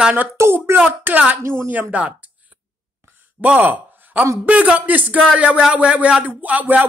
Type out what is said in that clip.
No two blood clot new name that. But I'm big up this girl here where.